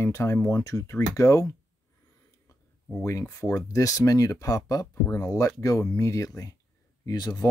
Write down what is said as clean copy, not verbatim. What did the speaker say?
Time, 1, 2, 3, go. We're waiting for this menu to pop up. We're going to let go immediately. Use a